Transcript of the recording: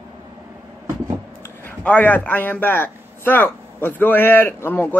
Alright guys, I am back. So, let's go ahead. I'm gonna go